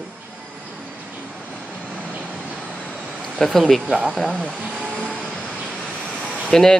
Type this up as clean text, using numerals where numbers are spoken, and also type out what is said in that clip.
Phải phân biệt rõ cái đó thôi. Cho nên.